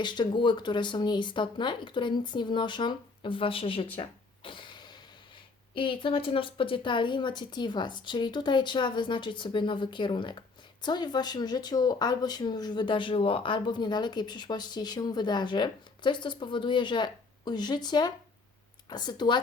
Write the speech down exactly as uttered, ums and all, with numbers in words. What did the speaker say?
Szczegóły, które są nieistotne i które nic nie wnoszą w Wasze życie. I co macie na spodzie talii? Macie Tiwaz, czyli tutaj trzeba wyznaczyć sobie nowy kierunek. Coś w Waszym życiu albo się już wydarzyło, albo w niedalekiej przyszłości się wydarzy. Coś, co spowoduje, że ujrzycie sytuację,